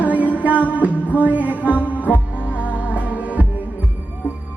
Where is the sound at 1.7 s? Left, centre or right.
Left.